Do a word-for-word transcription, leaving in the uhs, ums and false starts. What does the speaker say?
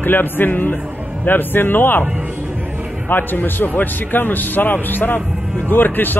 لابسين لابسين noir. هانتوما شوفوا هادشي كامل الشراب الشراب الكوار كيشرب.